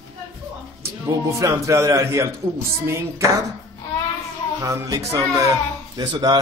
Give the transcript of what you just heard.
Bobo framträder här helt osminkad. Han liksom, det är sådär.